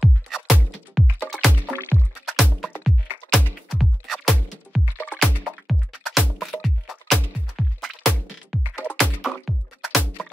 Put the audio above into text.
(no speech)